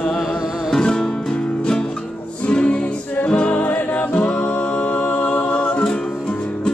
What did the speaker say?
Si se va el amor.